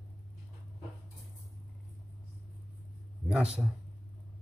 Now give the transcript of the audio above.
Мясо.